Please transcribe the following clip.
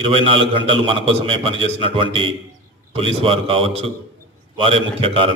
24 గంటలు మన కోసమే పనిచేస్తున్నటువంటి పోలీసు వారు కావచ్చు, వారే ముఖ్య కారణం.